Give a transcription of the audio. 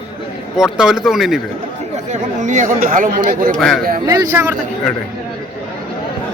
পড়তা হলে তো উনি নিবে। ঠিক আছে, এখন উনি এখন ভালো মনে করে। হ্যাঁ। নীলসাগর থেকে। এটাই।